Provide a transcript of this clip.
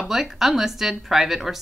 Public, unlisted, private, or